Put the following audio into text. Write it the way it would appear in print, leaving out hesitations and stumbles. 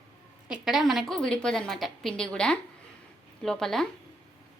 ఇక్కడ మనకు విడిపోదన్నమాట పిండి కూడా లోపల.